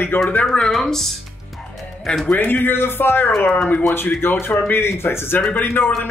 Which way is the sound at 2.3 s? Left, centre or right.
Left.